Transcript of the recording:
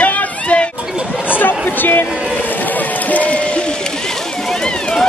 Stop for gin.